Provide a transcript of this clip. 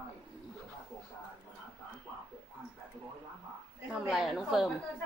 ทำอะไรอ่ะน้องเฟิร์ม